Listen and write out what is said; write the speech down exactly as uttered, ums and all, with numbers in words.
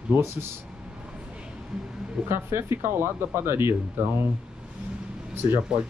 Doces. O café fica ao lado da padaria, então você já pode.